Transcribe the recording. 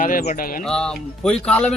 పోయి కాలం.